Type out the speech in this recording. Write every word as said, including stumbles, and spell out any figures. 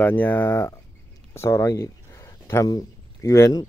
Hanya seorang Tham Yuen.